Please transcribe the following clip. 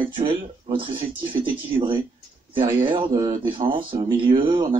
Actuel, votre effectif est équilibré. Derrière, de défense, au milieu, en